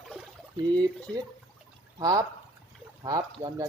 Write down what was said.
ถีบชิด พับ พับย้อน